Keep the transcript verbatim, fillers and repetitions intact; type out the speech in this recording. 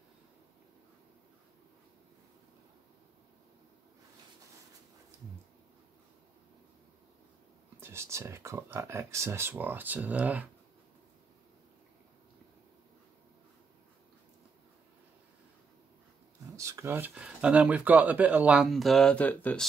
Just take up that excess water there. That's good. And then we've got a bit of land there that, that's